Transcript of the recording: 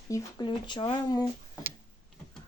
І включаємо.